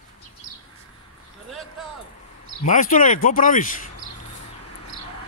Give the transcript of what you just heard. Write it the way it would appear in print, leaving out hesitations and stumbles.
Майсторе, какво правиш?